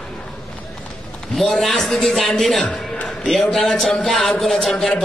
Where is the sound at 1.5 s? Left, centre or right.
Centre.